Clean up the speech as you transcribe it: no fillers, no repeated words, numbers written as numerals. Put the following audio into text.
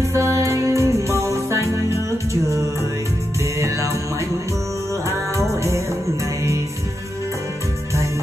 Xanh màu xanh nước trời, để lòng anh mơ áo em ngày xưa.